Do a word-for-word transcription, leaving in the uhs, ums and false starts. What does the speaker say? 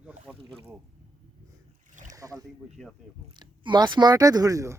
কত ধরবো, সকাল থেকে বসে আছে। মাছ মারাটাই ধৈর্য।